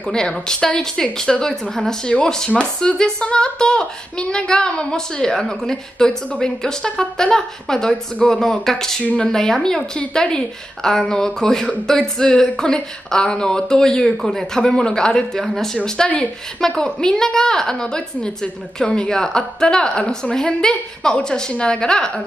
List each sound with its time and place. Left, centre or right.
0.0 s speech: centre
9.0 s speech: left
9.3 s a man's voice: centre
14.6 s speech: centre